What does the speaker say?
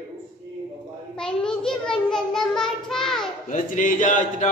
बच रे जा इतना।